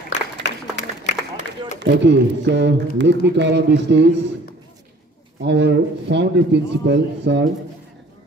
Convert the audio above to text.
Okay, so let me call on the stage our founder principal, sir.